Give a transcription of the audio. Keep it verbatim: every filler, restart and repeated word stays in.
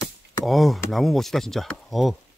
어우, 나무 멋지다 진짜. 어우.